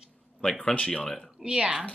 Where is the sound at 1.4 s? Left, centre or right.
Right.